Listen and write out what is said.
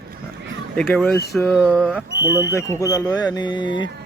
एका वेळेस मुलांचा खो खो चालू आहे आणि.